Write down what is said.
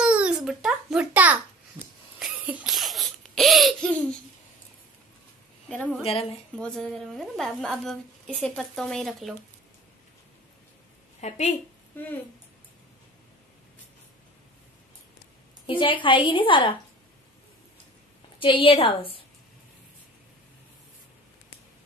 भुट्टा भुट्टा। गरम हो, गरम है, बहुत ज्यादा गरम हो गया ना। अब इसे पत्तों में ही रख लो। हैप्पी। ये चाय खाएगी नहीं सारा, चाहिए था बस।